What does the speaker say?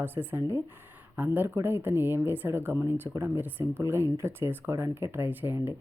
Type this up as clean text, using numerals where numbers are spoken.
Process అండి. అందరు కూడా ఇతను ఏం వేశాడో గమనించి కూడా మీరు సింపుల్గా ఇంట్లో చేసుకోవడానికే ట్రై చేయండి.